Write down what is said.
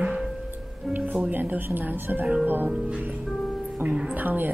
服务员都是男士的，然后，汤也。